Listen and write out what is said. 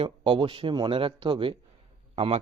অবশ্যই মনে রাখতে হবে। আমাকে।